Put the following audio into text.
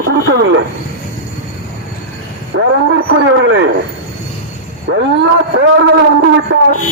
கொடுக்கவில்லை. அன்பிற்குரியவர்களே, எல்லா தேர்தல் வந்துவிட்டால்.